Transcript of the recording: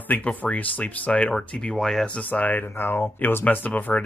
Think Before You Sleep side or TBYS side, and how it was messed up of her.